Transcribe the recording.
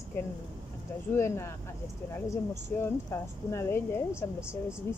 Que ens ajuden a gestionar les emocions, cadascuna d'elles amb les seves.